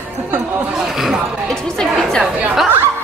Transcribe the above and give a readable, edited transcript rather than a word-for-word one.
It tastes like pizza.